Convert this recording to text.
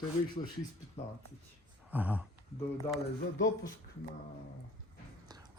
То вийшло 6,15. Ага. Дали за допуск на.